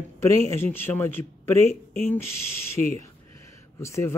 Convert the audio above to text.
A gente chama de preencher. Você